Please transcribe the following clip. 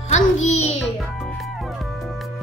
Hungry.